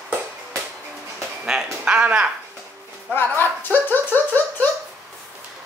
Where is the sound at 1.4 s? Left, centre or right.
Centre.